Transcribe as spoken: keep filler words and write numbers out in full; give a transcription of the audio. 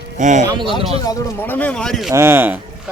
ஆ. அதோட மனமே மாறிடும். ஆ.